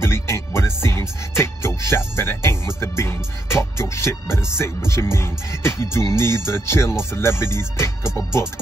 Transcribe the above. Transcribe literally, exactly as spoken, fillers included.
Really ain't what it seems. Take your shot, better aim with the beam. Talk your shit, better say what you mean. If you do neither, chill on celebrities, pick up a book.